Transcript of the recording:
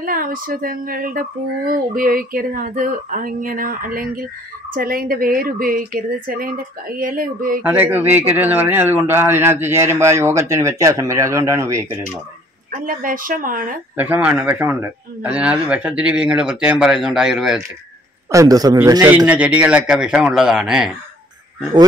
ചില ഔഷധങ്ങളുടെ പൂവ് ഉപയോഗിക്കരുത്, അത് ഇങ്ങനെ, അല്ലെങ്കിൽ ചിലതിന്റെ വേര് ഉപയോഗിക്കരുത്, ചിലതിന്റെ ഇല ഉപയോഗിക്കരുത്. അതൊക്കെ ഉപയോഗിക്കരുതെന്ന് പറഞ്ഞാൽ അതുകൊണ്ട് അതിനകത്ത് ചേരുമ്പോൾ ആ യോഗത്തിന് വ്യത്യാസം വരും, അതുകൊണ്ടാണ് ഉപയോഗിക്കരുതെന്ന് പറയുന്നത്. അല്ല, വിഷമാണ്. വിഷമാണ്, വിഷമുണ്ട് അതിനകത്ത്. വിഷദ്രവ്യങ്ങൾ പ്രത്യേകം പറയുന്നുണ്ട് ആയുർവേദത്തിൽ. അതെന്തോ സ്വാമി? ഇന്ന ഇന്ന ചെടികളൊക്കെ വിഷമുള്ളതാണ്.